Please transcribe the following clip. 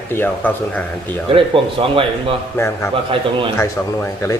ตีเอา905ตีเอา ก็เลยพ่วงสองไว้แม่นบ่ แม่นครับ ว่าไข่สองหน่วย ไข่สองหน่วยก็เลย